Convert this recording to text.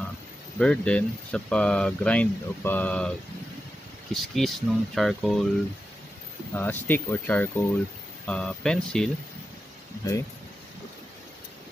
Burden sa pag-grind o pag-kiskis ng charcoal stick or charcoal pencil. Okay.